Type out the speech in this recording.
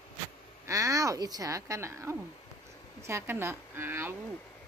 อ้าว อิจฉากันอ้าว อิจฉากันเหรอ อ้าว